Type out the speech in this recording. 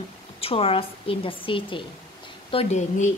tours in the city. Tôi đề nghị.